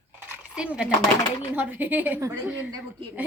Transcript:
ซิมกันจังไดให้ได้ยินฮอดพี่ บ่ได้ยินได้เมื่อกี้